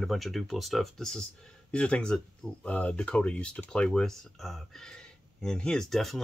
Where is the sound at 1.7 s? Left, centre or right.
Centre.